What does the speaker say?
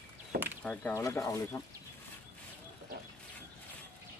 ทากาวแล้วก็เอาเลยครับ